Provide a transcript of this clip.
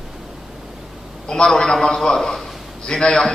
Kumar oynamak var, zina yapmak.